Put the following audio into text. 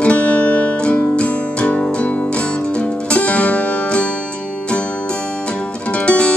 (no speech)